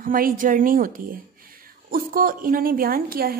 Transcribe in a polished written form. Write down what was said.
हमारी जर्नी होती है, उसको इन्होंने बयान किया है।